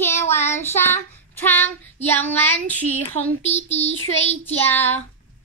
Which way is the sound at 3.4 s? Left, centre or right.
Left.